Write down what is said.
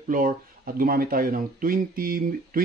Flour at gumamit tayo ng 20